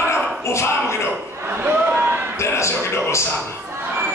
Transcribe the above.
Ufahamu kidogo, tena sio kidogo sana.